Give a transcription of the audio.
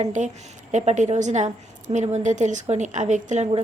అంటే రేపటి రోజున మీరు ముందే తెలుసుకొని ఆ వ్యక్తులను కూడా.